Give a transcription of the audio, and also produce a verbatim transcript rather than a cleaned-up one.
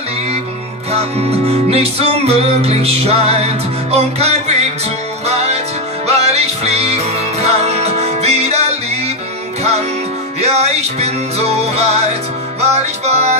Lieben kann, nichts unmöglich scheint und kein Weg zu weit, weil ich fliegen kann, wieder lieben kann. Ja, ich bin so weit, weil ich weiß.